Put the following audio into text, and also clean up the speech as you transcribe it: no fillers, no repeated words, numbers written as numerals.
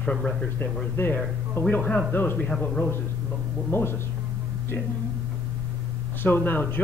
From records that were there, but we don't have those, we have what Moses did. So now